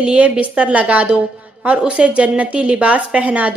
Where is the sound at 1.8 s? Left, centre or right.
Right.